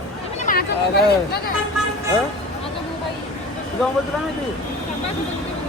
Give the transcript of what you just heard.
अरे. हं? तुझा मोबाईल तुला माहिती?